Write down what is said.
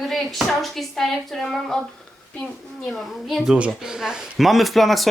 Gry, książki stare, które mam od nie wiem, więcej Dużo. niż 5 lat. Mamy w planach,